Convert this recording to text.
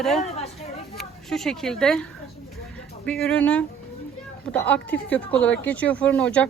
Şu şekilde bir ürünü. Bu da aktif köpük olarak geçiyor. Fırın ocak.